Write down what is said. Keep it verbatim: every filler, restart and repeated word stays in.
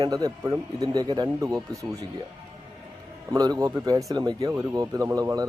എപ്പോഴും ഇതിന്റെയൊക്കെ രണ്ട് കോപ്പി സൂക്ഷിക്കുക. നമ്മളൊരു കോപ്പി പേഴ്സിലും വയ്ക്കുക, ഒരു കോപ്പി നമ്മൾ വളരെ.